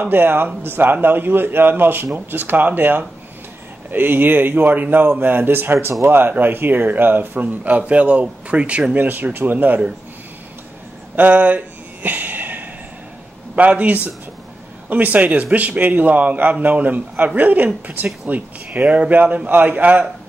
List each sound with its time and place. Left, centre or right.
0.0 s a man's voice: right; by 9.0 s centre
9.0 s a man's voice: right
11.1 s a sound: right
13.6 s speech: right